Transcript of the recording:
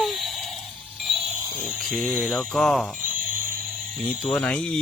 โอเคแล้วก็ มีตัวไหนอี